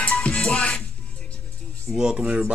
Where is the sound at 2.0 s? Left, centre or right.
Centre.